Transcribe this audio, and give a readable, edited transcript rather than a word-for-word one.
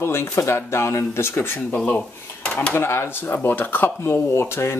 A link for that down in the description below. I'm going to add about a cup more water in.